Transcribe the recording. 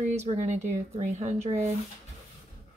We're going to do 300.